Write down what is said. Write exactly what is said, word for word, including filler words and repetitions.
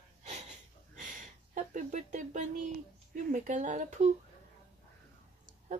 Happy birthday, bunny. You make a lot of poo.